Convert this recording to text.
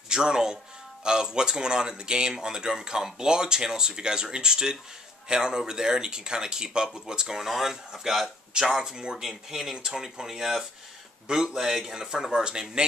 journal of what's going on in the game on the Dormicon blog channel. So if you guys are interested, head on over there and you can kind of keep up with what's going on. I've got John from Wargame Painting, Tony Pony F, Bootleg, and a friend of ours named